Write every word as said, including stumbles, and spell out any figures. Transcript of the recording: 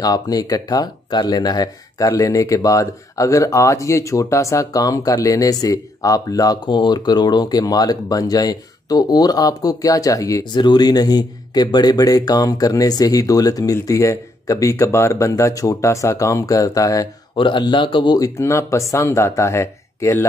आपने इकट्ठा कर लेना है। कर लेने के बाद अगर आज ये छोटा सा काम कर लेने से आप लाखों और करोड़ों के मालिक बन जाएं तो और आपको क्या चाहिए। ज़रूरी नहीं कि बड़े बड़े काम करने से ही दौलत मिलती है। कभी कभार बंदा छोटा सा काम करता है और अल्लाह को वो इतना पसंद आता है कि अल्लाह।